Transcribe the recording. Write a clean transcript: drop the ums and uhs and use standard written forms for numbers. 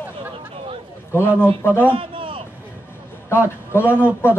Kolano odpada? Tak, kolano odpada.